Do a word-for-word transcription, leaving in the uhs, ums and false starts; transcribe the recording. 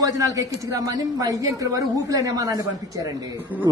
భోజనాలకు ఎక్కించుకురమ్మని మా ఇయ్యంకుల వారు ఊపిలే విమానాన్ని పంపించారండి.